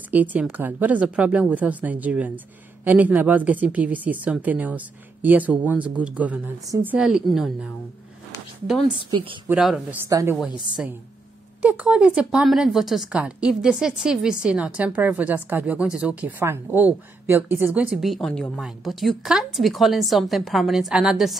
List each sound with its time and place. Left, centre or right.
0.1 s speech: centre
8.8 s speech: centre
9.5 s speech: centre